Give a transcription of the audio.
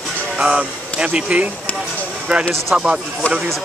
MVP. Congratulations. Talk about what it means.